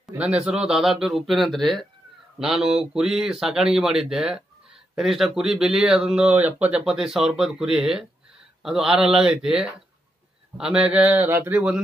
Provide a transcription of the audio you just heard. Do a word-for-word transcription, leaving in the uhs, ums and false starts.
ನನ್ನ ಹೆಸರು ದಾದಾಪೀರ್ ಉಪ್ಪಿನಂತ್ರಿ. ನಾನು ಕುರಿ ಸಾಕಾಣಿಕೆ ಮಾಡಿದ್ದೆ. ಕನಿಷ್ಠ ಕುರಿ ಬೆಲೆ ಅದೊಂದು ಎಪ್ಪತ್ತು ಎಪ್ಪತ್ತೈದು ಸಾವಿರ ರೂಪಾಯಿದು ಕುರಿ, ಅದು ಆರಲ್ಲಾಗೈತಿ. ಆಮ್ಯಾಗ ರಾತ್ರಿ ಒಂದು.